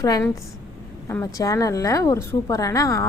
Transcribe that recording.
friends, நம்ம சேனலில் ஒரு சூப்பரான